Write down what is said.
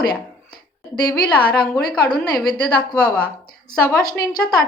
देवीला रांगोळी काढून नैवेद्य दाखवावा. सवाष्णींच्या.